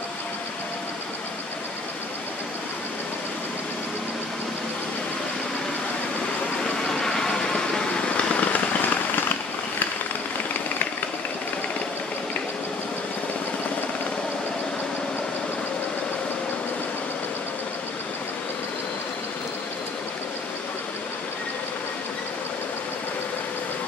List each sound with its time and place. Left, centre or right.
6.8 s vehicle: centre
8.0 s fireworks: left